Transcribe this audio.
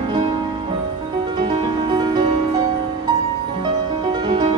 (no speech)